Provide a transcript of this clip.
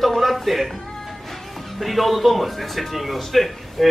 伴ってプリロード等もですね、セッティングをして、